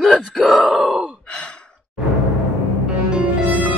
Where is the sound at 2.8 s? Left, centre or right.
Centre.